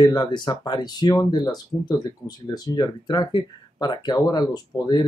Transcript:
La desaparición de las juntas de conciliación y arbitraje para que ahora los poderes